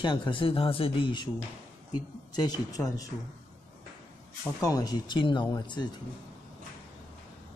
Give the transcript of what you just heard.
像，可是它是隶书，这是篆书。我讲的是金龙的字体。